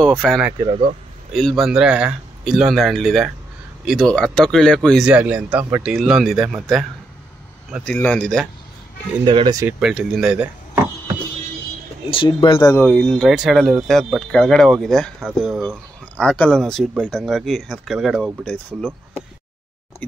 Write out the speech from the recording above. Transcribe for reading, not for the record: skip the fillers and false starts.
Fan ಹಾಕಿರೋದು. ಇಲ್ಲಿ ಬಂದರೆ ಇಲ್ಲೊಂದು ಹ್ಯಾಂಡ್ಲಿದೆ, ಇದು ಹತ್ತಕ್ಕೂ ಇಳಿಯೋಕ್ಕೂ ಈಸಿ ಆಗಲಿ ಅಂತ. ಬಟ್ ಇಲ್ಲೊಂದಿದೆ, ಮತ್ತು ಇಲ್ಲೊಂದಿದೆ. ಹಿಂದೆಗಡೆ ಸೀಟ್ ಬೆಲ್ಟ್ ಇಲ್ಲಿಂದ ಇದೆ. ಸೀಟ್ ಬೆಲ್ಟ್ ಅದು ಇಲ್ಲಿ ರೈಟ್ ಸೈಡಲ್ಲಿ ಇರುತ್ತೆ ಅದು, ಬಟ್ ಕೆಳಗಡೆ ಹೋಗಿದೆ. ಅದು ಹಾಕಲ್ಲ ನಾವು ಸೀಟ್ ಬೆಲ್ಟ್, ಹಂಗಾಗಿ ಅದು ಕೆಳಗಡೆ ಹೋಗ್ಬಿಟ್ಟೈತೆ ಫುಲ್ಲು.